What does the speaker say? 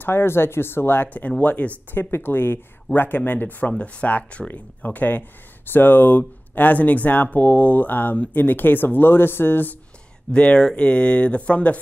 Tires that you select and what is typically recommended from the factory, okay? So as an example, in the case of Lotuses, there is from the